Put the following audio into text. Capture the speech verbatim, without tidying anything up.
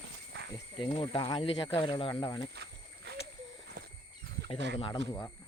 തെങ്ങ് തൊട്ട് ആലിൽ ചക്ക വരെയുള്ള കണ്ടമാണ്. ഇത് നമുക്ക് നടന്നു പോവാം.